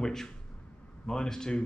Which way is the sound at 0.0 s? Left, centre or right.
Centre.